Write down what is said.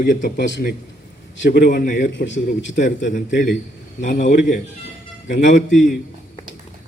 ಆರೋಗ್ಯ ತಪಾಸಣೆ ಶಿಬಿರವನ್ನು ಏರ್ಪಡಿಸಿದ್ರೆ ಉಚಿತ ಇರ್ತದೆ ಅಂತೇಳಿ ನಾನು ಅವರಿಗೆ ಗಂಗಾವತಿ.